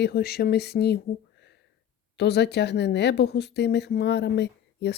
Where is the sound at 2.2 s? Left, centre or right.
Left.